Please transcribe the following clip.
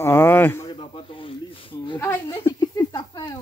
Ay. Ay, no, es que sí está feo.